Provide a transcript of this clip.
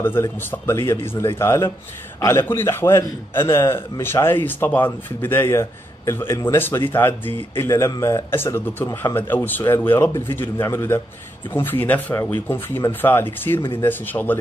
ذلك مستقبلية بإذن الله تعالى. على كل الأحوال أنا مش عايز طبعا في البداية المناسبة دي تعدي إلا لما أسأل الدكتور محمد أول سؤال، ويا رب الفيديو اللي بنعمله ده يكون فيه نفع ويكون فيه منفعة لكثير من الناس إن شاء الله.